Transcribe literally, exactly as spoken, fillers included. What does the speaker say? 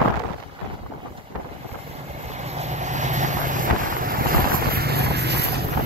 (no speech)